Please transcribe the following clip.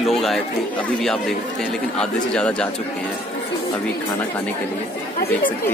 लोग आए थे, अभी भी आप देख सकते हैं, लेकिन आधे से ज़्यादा जा चुके हैं अभी खाना खाने के लिए। देख सकते हैं।